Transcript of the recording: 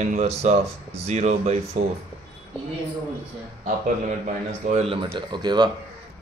Inverse of 0 by 4. இது எங்க படிச்ச? Upper limit minus lower limit, ஓகேவா?